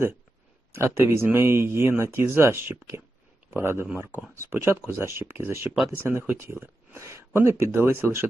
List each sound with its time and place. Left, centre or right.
0.7 s speech: right